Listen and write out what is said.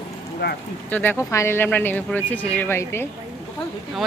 তো দেখো ফাইনালি আমরা নেমে পড়েছি ছেলের বাড়িতে।